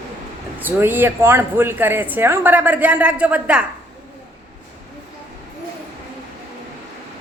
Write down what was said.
જોઈએ કોણ ભૂલ કરે છે. હા, બરાબર ધ્યાન રાખજો બધા.